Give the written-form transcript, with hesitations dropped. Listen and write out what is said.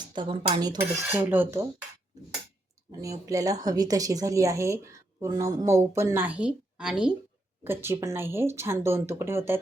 तर आपण पाणी थोडंसं ठेवलं होतं आणि आपल्याला हवी तशी झाली आहे. पूर्ण मऊ पण नाही आणि कच्ची पण नाही आहे. छान दोन तुकडे होत आहेत.